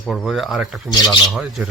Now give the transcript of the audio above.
পরপরে আর একটা ফিমেল আনা হয়। যেটা।